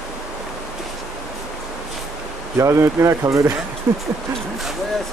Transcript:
Yardım etmene kamera.